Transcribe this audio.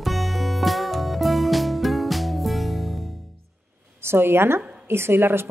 Soy Ana y soy la responsable.